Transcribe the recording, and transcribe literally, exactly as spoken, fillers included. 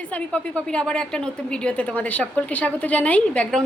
আমি পপি, পপির আবার একটা নতুন ভিডিওতে তোমাদের সকলকে স্বাগত জানাই। ব্যাকগ্রাউন্ড।